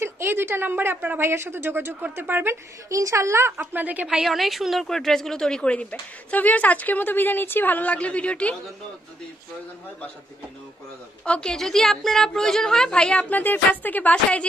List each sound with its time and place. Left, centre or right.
0.0 s a woman's voice: right
2.9 s a woman's voice: right
3.5 s a woman's voice: right
4.1 s a woman's voice: centre
11.2 s a woman's voice: centre
11.5 s a woman's voice: centre
13.3 s a woman's voice: left